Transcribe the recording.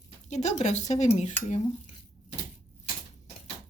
І добре все вимішуємо.